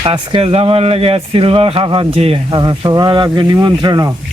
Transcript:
আজকে জামার লাগে সিলভার কাপ আনছি, আপনার সবার আজকে নিমন্ত্রণ।